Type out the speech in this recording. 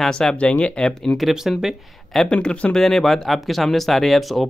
यहाँ से आप जाएंगे ऐप इंक्रिप्शन पे। ऐप इंक्रिप्शन पे जाने के बाद आपके सामने सारे ऐप्स।